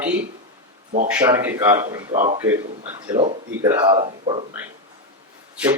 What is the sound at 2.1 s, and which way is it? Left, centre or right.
Speech, right.